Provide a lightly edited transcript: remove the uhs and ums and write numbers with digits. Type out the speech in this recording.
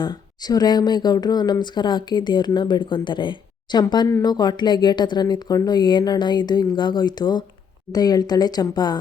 ಶಿವರಾಮೇಗೌಡರು ನಮಸ್ಕಾರ ಹಾಕಿ ದೇವ್ರನ್ನ ಬೇಡ್ಕೊತಾರೆ. ಚಂಪಾನು ಕ್ವಾಟ್ಲೆ ಗೇಟ್ ಹತ್ರ ನಿಂತ್ಕೊಂಡು ಏನಣ್ಣ ಇದು ಹಿಂಗಾಗೋಯ್ತು ಅಂತ ಹೇಳ್ತಾಳೆ ಚಂಪಾ.